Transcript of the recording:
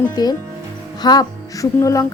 তেল, হাফ শুকনো লঙ্কা।